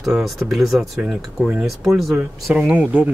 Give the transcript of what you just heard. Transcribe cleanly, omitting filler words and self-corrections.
Стабилизацию я никакую не использую. Все равно удобно.